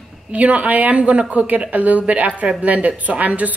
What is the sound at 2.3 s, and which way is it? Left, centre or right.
Speech, right.